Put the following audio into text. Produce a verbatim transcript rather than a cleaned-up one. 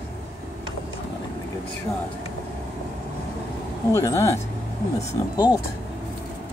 It's not even a good shot. Oh, look at that. I'm missing a bolt.